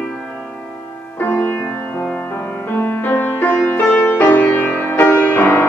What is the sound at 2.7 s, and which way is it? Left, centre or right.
Music, left.